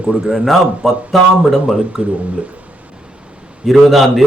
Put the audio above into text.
கொடுக்குறேன்னா 10ஆம் இடம் வலுக்குது உங்களுக்கு. 20ஆம் தேதி.